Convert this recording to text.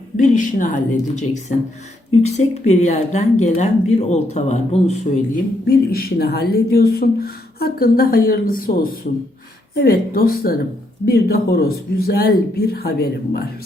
Bir işini halledeceksin. Yüksek bir yerden gelen bir olta var. Bunu söyleyeyim. Bir işini hallediyorsun. Hakkında hayırlısı olsun. Evet dostlarım, bir de horoz, güzel bir haberim var.